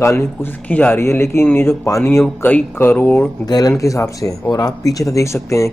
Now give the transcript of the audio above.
निकालने की कोशिश की जा रही है, लेकिन ये जो पानी है वो कई करोड़ गैलन के हिसाब से है। और आप पीछे तो देख सकते हैं।